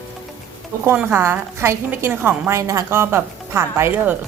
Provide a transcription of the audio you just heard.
ทุกคนคะ ใครที่ไม่กินของไหม้นะคะ ก็แบบผ่านไปเด้อ